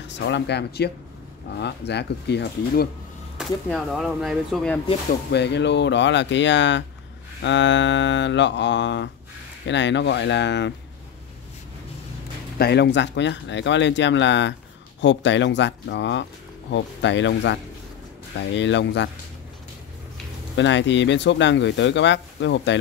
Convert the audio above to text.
65k một chiếc. Đó, giá cực kỳ hợp lý luôn. Tiếp theo đó là hôm nay bên shop em tiếp tục về cái lô đó là cái lọ, cái này nó gọi là tẩy lồng giặt có nhá. Đấy, các bác lên cho em là hộp tẩy lồng giặt. Đó, hộp tẩy lồng giặt, tẩy lồng giặt. Bên này thì bên shop đang gửi tới các bác cái hộp tẩy.